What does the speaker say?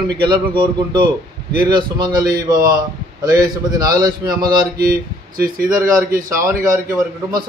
మీకు ఎల్లప్పుడూ కోరుకుంటూ దీర్ఘ సుమంగళి భవ. అలాగే శ్రీమతి నాగలక్ష్మి అమ్మగారికి, శ్రీ శ్రీధర్ గారికి, శ్రావణి గారికి, వారి కుటుంబ.